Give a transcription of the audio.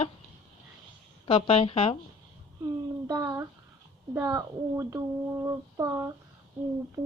ต่อไปครับ ดา ดาอูดูปออูปู